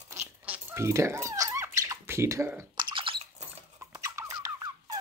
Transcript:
Peter? Peter?